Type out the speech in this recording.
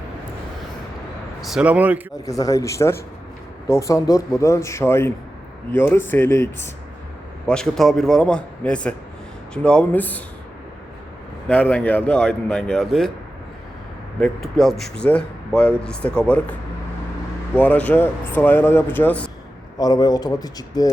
Selamünaleyküm. Herkese hayırlı işler. 94 model Şahin. Yarı SLX. Başka tabir var ama neyse. Şimdi abimiz nereden geldi? Aydın'dan geldi. Mektup yazmış bize. Bayağı bir liste kabarık. Bu araca kutsal ayarlar yapacağız. Arabaya otomatik cikle.